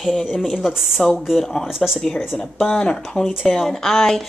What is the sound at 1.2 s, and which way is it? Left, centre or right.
Speech, centre.